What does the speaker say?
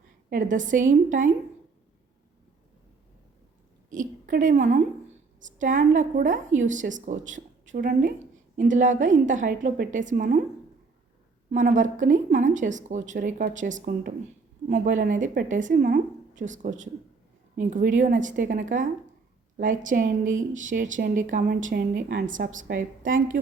At the same time ఇక్కడే మనం స్టాండ్లా కూడా యూస్ చేసుకోవచ్చు. చూడండి, ఇందులాగా ఇంత హైట్లో పెట్టేసి మనం మన వర్క్ని మనం చేసుకోవచ్చు. రికార్డ్ చేసుకుంటూ మొబైల్ అనేది పెట్టేసి మనం చూసుకోవచ్చు. మీకు వీడియో నచ్చితే కనుక లైక్ చేయండి, షేర్ చేయండి, కామెంట్ చేయండి and subscribe. Thank you.